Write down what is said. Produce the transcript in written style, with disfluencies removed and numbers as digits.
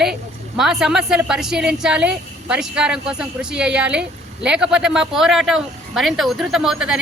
మా సమస్యలు పరిశీలించాలి, పరిష్కారం కోసం కృషి చేయాలి. లేకపోతే మా పోరాటం మరింత ఉధృతమవుతుందని.